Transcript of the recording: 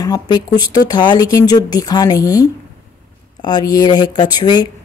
यहाँ पे कुछ तो था लेकिन जो दिखा नहीं। और ये रहे कछुए।